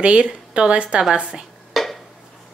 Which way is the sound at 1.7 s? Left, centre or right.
Centre.